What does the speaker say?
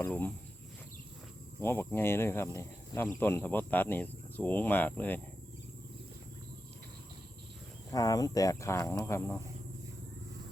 หลุม หัวบักไงเลยครับนี่ลำต้นถ้าบ่ตัดนี่สูงมากเลย ขามันแตกขางเนาะครับเนาะ